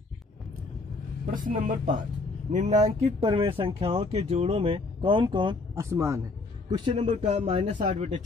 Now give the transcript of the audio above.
प्रश्न नंबर 5, निम्नांकित परिमेय संख्याओं के जोड़ों में कौन कौन असमान है? क्वेश्चन नंबर का -8/4।